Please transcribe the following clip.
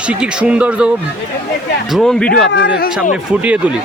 সিকিক সৌন্দর্য drone video আপনাদের সামনে ফুটিয়ে তুলি।